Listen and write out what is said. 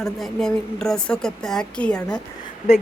നെവിൻ ഡ്രസ്സൊക്കെ പാക്ക് ചെയ്യാണ്.